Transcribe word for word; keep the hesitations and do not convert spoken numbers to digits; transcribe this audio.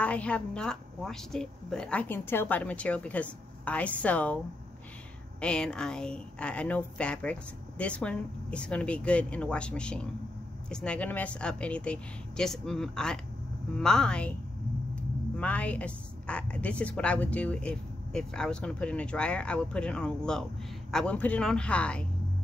I have not washed it, but I can tell by the material because I sew and I, I know fabrics. This one is gonna be good in the washing machine. It's not gonna mess up anything. Just I, my, my, I, this is what I would do if, if I was gonna put it in a dryer. I would put it on low. I wouldn't put it on high.